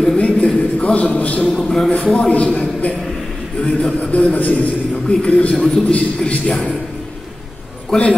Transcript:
Veramente cosa possiamo comprare fuori? Beh, io ho detto, abbiate pazienza, dico, qui credo siamo tutti cristiani. Qual è la